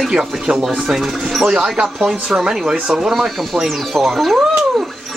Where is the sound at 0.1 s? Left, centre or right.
Right.